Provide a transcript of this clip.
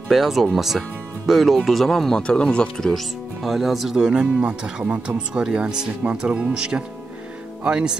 Beyaz olması. Böyle olduğu zaman mantardan uzak duruyoruz. Halihazırda önemli bir mantar. Amanita muscari yani sinek mantarı bulmuşken aynı.